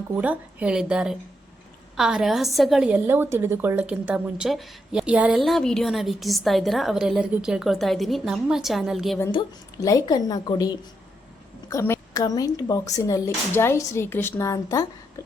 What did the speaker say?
ಕೂಡ ಹೇಳಿದ್ದಾರೆ. ಆ ರಹಸ್ಯಗಳು ಎಲ್ಲವೂ ತಿಳಿದುಕೊಳ್ಳೋಕ್ಕಿಂತ ಮುಂಚೆ ಯಾರೆಲ್ಲ ವಿಡಿಯೋನ ವೀಕ್ಷಿಸ್ತಾ ಇದ್ದೀರಾ ಅವರೆಲ್ಲರಿಗೂ ಕೇಳ್ಕೊಳ್ತಾ ಇದ್ದೀನಿ, ನಮ್ಮ ಚಾನಲ್ಗೆ ಒಂದು ಲೈಕನ್ನು ಕೊಡಿ. ಕಮೆಂಟ್ ಬಾಕ್ಸಿನಲ್ಲಿ ಜೈ ಶ್ರೀಕೃಷ್ಣ ಅಂತ.